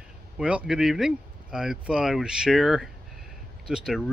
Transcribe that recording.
Well, good evening. I thought I would share just a